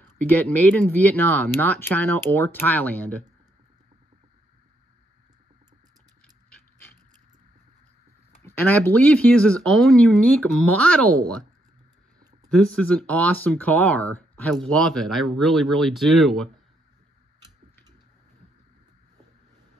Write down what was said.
We get made in Vietnam, not China or Thailand. And I believe he is his own unique model. This is an awesome car. I love it. I really, really do.